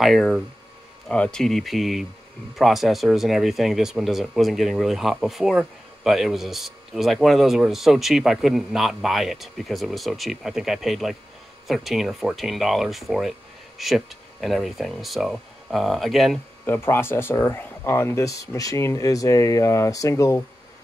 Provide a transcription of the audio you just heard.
Higher TDP processors and everything. This one wasn't getting really hot before, but it was like one of those where it was so cheap I couldn't not buy it because it was so cheap. I think I paid like $13 or $14 for it, shipped and everything. So again, the processor on this machine is a single